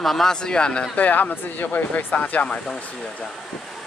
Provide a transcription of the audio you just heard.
妈妈是越南人，对啊，他们自己就会杀价买东西的这样。